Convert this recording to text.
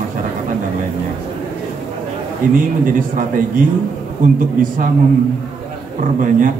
Kemasyarakatan dan lainnya. Ini menjadi strategi untuk bisa memperbanyak.